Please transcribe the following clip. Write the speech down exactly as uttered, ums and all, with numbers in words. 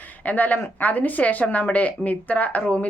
എന്തായാലും അതിനുശേഷം നമ്മുടെ മിത്ര റൂമിൽ.